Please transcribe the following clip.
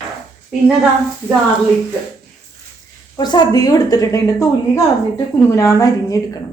പിന്നെ അതാ ഗാർലിക് കുറച്ച് അധികം എടുത്തിട്ടുണ്ട്. അതിന്റെ തൊലി കളഞ്ഞിട്ട് കുനുകുനാന്ന് അരിഞ്ഞെടുക്കണം.